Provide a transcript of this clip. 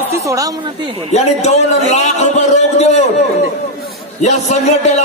यांनी 2 लाख रुपये रोख देऊन या संघटनेला.